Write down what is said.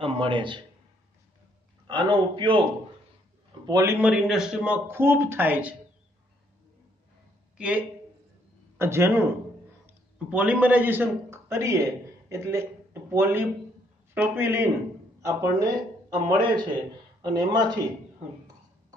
મળે છે. આનો ઉપયોગ પોલિમર ઇન્ડસ્ટ્રીમાં ખૂબ થાય છે કે જેનું પોલિમરાઇઝેશન કરીએ એટલે પોલીપ્રોપિલિન આપણને મળે છે અને એમાંથી.